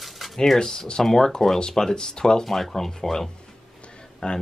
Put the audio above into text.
Here's some more coils, but it's 12 micron foil. And